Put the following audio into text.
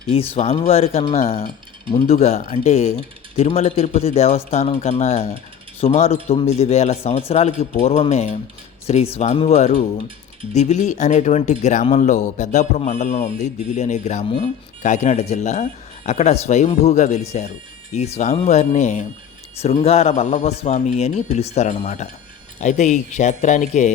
ఈ స్వామివారి కన్నా ముందుగా అంటే తిరుమల తిరుపతి దేవస్థానం కన్నా సుమారు 9000 సంవత్సరాలకి పూర్వమే శ్రీ స్వామివారు దివిలి అనేటువంటి గ్రామంలో, పెద్దాపురం మండలంలో ఉంది దివిలి అనే గ్రామం, కాకినాడ జిల్లా, అక్కడ స్వయంభూగా వెలిశారు. ఈ స్వామివారినే శృంగార వల్లభస్వామి అని పిలుస్తారన్నమాట. అయితే ఈ క్షేత్రానికే